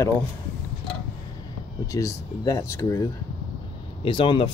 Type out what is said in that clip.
Which is that screw, is on the